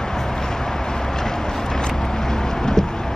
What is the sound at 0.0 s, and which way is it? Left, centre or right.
Vehicle, centre.